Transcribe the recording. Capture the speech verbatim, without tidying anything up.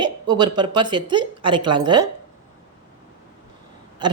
ஒவ்வொரு பருப்பாக சேர்த்து அரைக்கலாங்க.